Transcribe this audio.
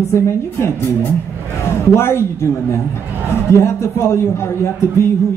Say, man, you can't do that. Why are you doing that? You have to follow your heart. You have to be who